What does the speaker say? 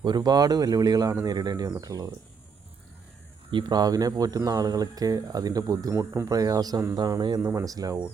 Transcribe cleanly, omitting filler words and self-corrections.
ഒരുപാട് വെല്ലുവിളികളാണ് നേരിടേണ്ടി വന്നിട്ടുള്ളത്. ഈ പ്രാവിനെ പോറ്റുന്ന ആളുകൾക്ക് അതിന്റെ ബുദ്ധിമുട്ടും പ്രയാസവും എന്താണ് എന്ന് മനസ്സിലാവുള്ളൂ.